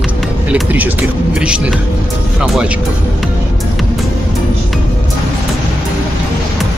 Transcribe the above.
Электрических речных трамвайчиков.